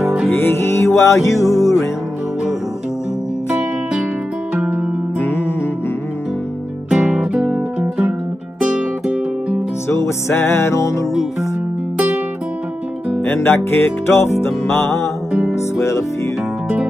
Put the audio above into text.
Yeah, while you were in the world. So I sat on the roof and I kicked off the moss. Well, a few.